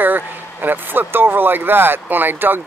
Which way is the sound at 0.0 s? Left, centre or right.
Right.